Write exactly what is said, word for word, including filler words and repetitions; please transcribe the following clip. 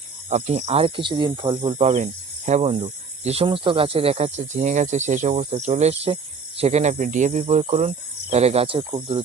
আপনি আর কিছুদিন ফল ফুল পাবেন। হ্যাঁ বন্ধু, যে সমস্ত গাছে দেখাচ্ছে ঝিঙে গাছে শেষ অবস্থা চলে এসছে, সেখানে আপনি ডিএপি প্রয়োগ করুন, তাহলে গাছে খুব দ্রুত।